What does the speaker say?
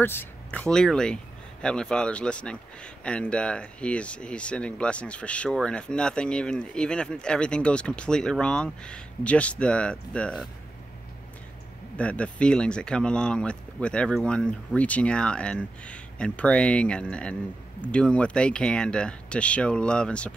Clearly, Heavenly Father's listening, and he's sending blessings for sure. And if nothing, even if everything goes completely wrong, just the feelings that come along with everyone reaching out and praying and doing what they can to show love and support.